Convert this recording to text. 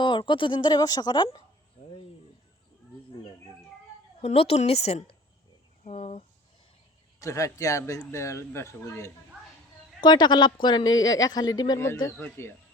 কতদিন ধরে ব্যবসা করেন? নতুন নিছেন? ও। 60 টাকা ব্যবসা করে। কয় টাকা লাভ করেন এই এক হালি ডিমের মধ্যে? 6 টাকা।